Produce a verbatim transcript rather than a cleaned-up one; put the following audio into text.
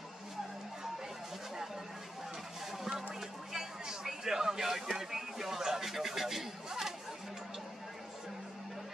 No, we, we got it on Facebook. Yo, yo, yo, go back, go back.